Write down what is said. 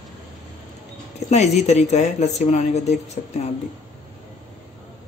कितना इजी तरीका है लस्सी बनाने का, देख सकते हैं आप भी।